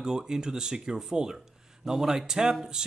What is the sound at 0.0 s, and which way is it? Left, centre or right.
Speech, centre.